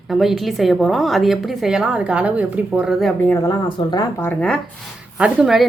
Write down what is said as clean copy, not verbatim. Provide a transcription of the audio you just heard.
நம்ம இட்லி செய்ய போகிறோம். அது எப்படி செய்யலாம், அதுக்கு அளவு எப்படி போடுறது அப்படிங்கிறதெல்லாம் நான் சொல்கிறேன் பாருங்கள். அதுக்கு முன்னாடி.